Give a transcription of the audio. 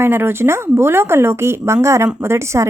రోజున భూలోకంలోకి బంగారం మొదటిసారి.